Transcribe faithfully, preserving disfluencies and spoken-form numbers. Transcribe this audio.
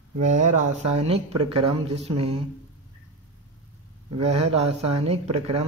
वह रासायनिक प्रक्रम जिसमें वह रासायनिक प्रक्रम।